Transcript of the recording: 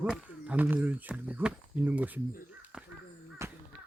밤노을을 즐기고 있는 곳입니다.